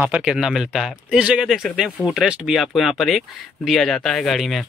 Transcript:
पर कितना मिलता है। इस जगह देख सकते हैं फुट रेस्ट भी आपको यहाँ पर एक दिया जाता है गाड़ी में।